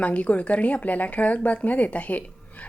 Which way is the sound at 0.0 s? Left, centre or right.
Left.